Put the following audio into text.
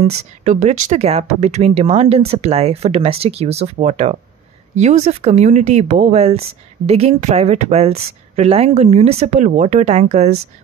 To bridge the gap between demand and supply for domestic use of water. Use of community bore wells, digging private wells, relying on municipal water tankers,